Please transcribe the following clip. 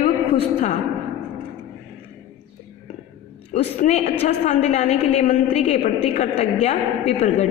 खुश था। उसने अच्छा स्थान दिलाने के लिए मंत्री के प्रति कृतज्ञता भी प्रकट।